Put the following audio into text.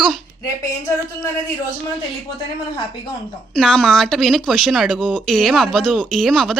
రేపు ఏం జరుగుతుంది అనేది ఈ రోజు మనం తెలియపోతేనే మనం హ్యాపీగా ఉంటాం. నా మాట విని క్వశ్చన్ అడుగు. ఏం అవ్వదు, ఏం అవ్వదు.